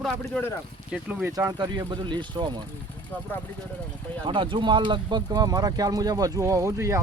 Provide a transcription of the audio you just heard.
આપણી જોડે રાખો. કેટલું વેચાણ કર્યું એ બધું લિસ્ટ છે આમાં. તો આપણે આપણી જોડે રાખો. અને હજુ માલ લગભગ મારા ખ્યાલ મુજબ હજુ હોવો જોઈએ.